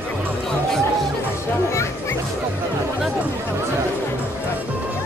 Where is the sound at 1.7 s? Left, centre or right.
Left.